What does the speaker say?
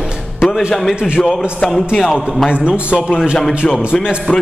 Planejamento de obras está muito em alta, mas não só planejamento de obras. O MSPro.